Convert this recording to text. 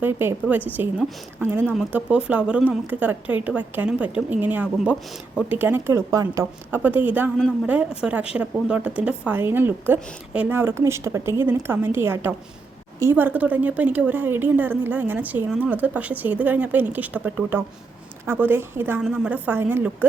Paper വെച്ച് ചെയ്യുന്നു. അങ്ങനെ നമുക്കപ്പോൾ ഫ്ലവറും നമുക്ക് കറക്റ്റായിട്ട് വയ്ക്കാനും പറ്റും. ഇങ്ങനെയാകുമ്പോൾ ഒട്ടിക്കാനൊക്കെ എളുപ്പമാണ് കേട്ടോ. അപ്പോൾ ഇതാണ് നമ്മുടെ സ്വരാക്ഷര പൂന്തോട്ടത്തിന്റെ ഫൈനൽ ലുക്ക്. എല്ലാവർക്കും ഇഷ്ടപ്പെട്ടെങ്കിൽ ഇതിന് കമൻറ്റ് ചെയ്യാം കേട്ടോ. ഈ വർക്ക് തുടങ്ങിയപ്പോൾ എനിക്ക് ഒരു ഐഡിയ ഉണ്ടായിരുന്നില്ല എങ്ങനെ ചെയ്യണം എന്നുള്ളത്. പക്ഷേ ചെയ്ത് കഴിഞ്ഞപ്പോൾ എനിക്ക് ഇഷ്ടപ്പെട്ടു കേട്ടോ. അപ്പോൾ ഇതാണ് നമ്മുടെ ഫൈനൽ ലുക്ക്.